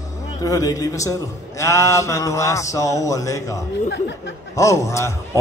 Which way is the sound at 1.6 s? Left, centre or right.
Left.